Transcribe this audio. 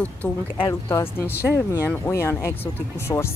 Tudtunk elutazni semmilyen olyan egzotikus országba.